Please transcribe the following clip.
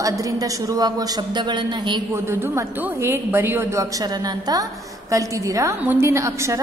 ಅದರಿಂದ ಶುರುವಾಗುವ ಶಬ್ದಗಳನ್ನು ಹೇಗೆ ಓದೋದು ಮತ್ತು ಹೇಗೆ ಬರೆಯೋದು ಅಕ್ಷರನ ಅಂತ ಕಲ್ತಿದ್ದೀರಾ. ಮುಂದಿನ ಅಕ್ಷರ.